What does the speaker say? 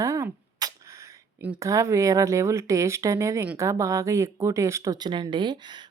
ఇంకా వేరే level taste అనేది ఇంకా బాగా ఎక్కువ టేస్ట్ వచ్చునండి.